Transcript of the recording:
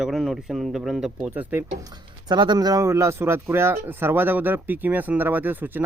Notification तुमच्यापर्यंत पोहोचत असते. चला तर मित्रांनो, व्हिडिओला सुरुवात करूया. सर्वात अगोदर पीक विम्यासंदर्भातील सूचना.